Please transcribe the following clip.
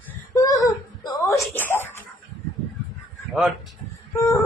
ওঠ।